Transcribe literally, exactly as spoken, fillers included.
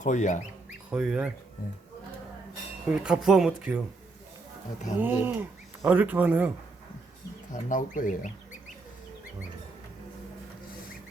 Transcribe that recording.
거의야. 거의 알. 네. 이거 다 부하면 어떡해요? 아, 다 안 돼요. 아, 이렇게 많아요. 다 안 나올 거예요.